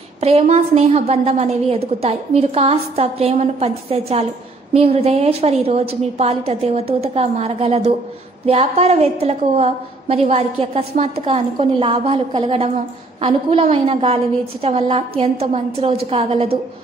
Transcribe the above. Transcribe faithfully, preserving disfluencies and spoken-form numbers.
ప్రేమ స్నేహ బంధం అనేవి ఎదుగుతాయి. మీరు కాస్త ప్రేమను పంచితే చాలు, మీ హృదయేశ్వరి రోజు మీ పాలిట దేవదూతగా మారగలదు. వ్యాపారవేత్తలకు మరి వారికి అకస్మాత్తుగా అనుకోని లాభాలు కలగడము, అనుకూలమైన గాలి వీచటం వల్ల ఎంతో మంచి రోజు కాగలదు.